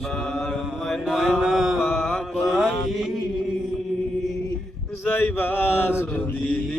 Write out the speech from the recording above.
ময়না পাখি যাইবা যদি।